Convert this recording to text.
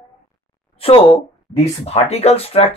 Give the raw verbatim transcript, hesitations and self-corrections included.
So this vertical structure.